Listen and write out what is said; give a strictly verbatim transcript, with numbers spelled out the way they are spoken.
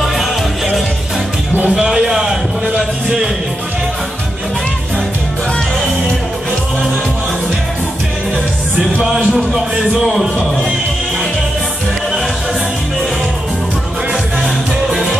Pour Marianne, pour les baptisés. C'est pas un jour comme les autres.